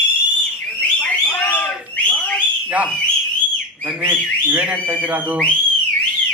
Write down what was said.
ಯಾ ಧನ್ವೀರ್, ನೀವೇನು ಹೇಳ್ತಾ ಇದ್ದೀರಾ ಅದು?